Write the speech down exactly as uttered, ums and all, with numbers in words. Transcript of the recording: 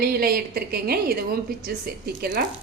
இலை எடுத்திருக்கேங்க, இதுவும் பிச்சு சேர்த்திக்கலாம்.